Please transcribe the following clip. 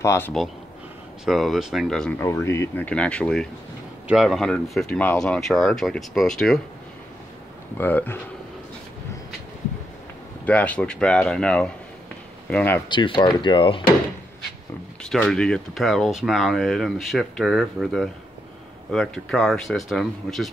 Possible, so this thing doesn't overheat and it can actually drive 150 miles on a charge like it's supposed to. But the dash looks bad, I know. I don't have too far to go. I've started to get the pedals mounted and the shifter for the electric car system, which is